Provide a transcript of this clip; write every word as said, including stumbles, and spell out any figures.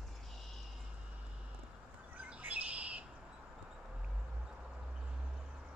(no speech)